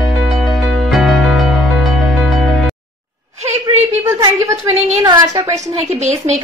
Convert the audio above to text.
Hey pretty people, thank you for tuning in. और आज का क्वेश्चन है कि बेस मेकअप।